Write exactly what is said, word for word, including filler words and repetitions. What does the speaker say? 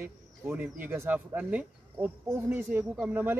Fooniif dhiiga isaa fudhanne qophoofnee isa eeguu qabna malee.